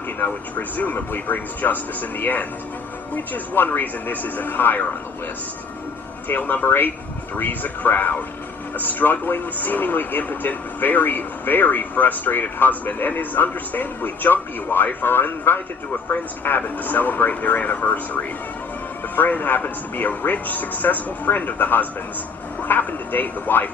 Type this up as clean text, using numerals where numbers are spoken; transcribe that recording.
Which presumably brings justice in the end, which is one reason this isn't higher on the list. Tale number 8, Three's a Crowd. A struggling, seemingly impotent, very, very frustrated husband and his understandably jumpy wife are invited to a friend's cabin to celebrate their anniversary. The friend happens to be a rich, successful friend of the husband's, who happened to date the wife.